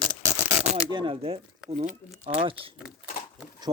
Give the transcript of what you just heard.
Ama genelde bunu ağaç.